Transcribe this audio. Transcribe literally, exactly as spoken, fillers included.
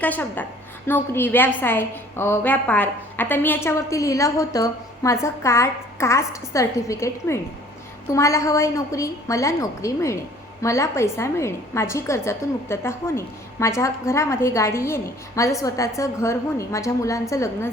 एका शब्दात नोकरी, व्यवसाय, व्यापार. आता मी याच्यावरती लिहिलं होतं माझं cart caste certificate मिळणे. तुम्हाला हवं आहे नोकरी, मला नोकरी मिळणे, मला पैसा मिळणे, माझी कर्जातून मुक्तता होणे, माझ्या घरामध्ये गाडी येणे, माझं स्वतःचं घर होणे, माझ्या मुलांचं लग्न.